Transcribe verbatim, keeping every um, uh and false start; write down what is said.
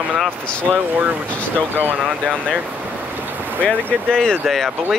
Coming off the slow order, which is still going on down there. We had a good day today, I believe.